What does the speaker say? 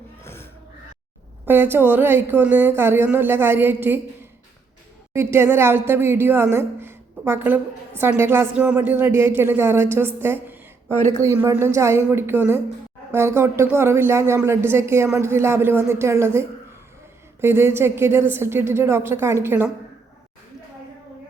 അപ്പോൾ ഞാൻ ചോറ് കഴിക്കുമെന്ന്, കറിയൊന്നുമില്ല കാര്യമായിട്ട്. പിറ്റേന്ന് രാവിലത്തെ വീഡിയോ ആണ്. മക്കൾ സൺഡേ ക്ലാസ്സിന് പോകാൻ വേണ്ടി റെഡി ആയിട്ടാണ് ഞായറാഴ്ച ദിവസത്തെ. അപ്പോൾ അവർ ക്രീം ബണ്ണും ചായയും കുടിക്കുമെന്ന്. അപ്പോൾ എനിക്ക് ഒട്ടും കുറവില്ല. ഞാൻ ബ്ലഡ് ചെക്ക് ചെയ്യാൻ വേണ്ടിയിട്ട് ലാബിൽ വന്നിട്ടുള്ളത്. അപ്പോൾ ഇത് ചെക്ക് ചെയ്ത് റിസൾട്ട് ഇട്ടിട്ട് ഡോക്ടറെ കാണിക്കണം.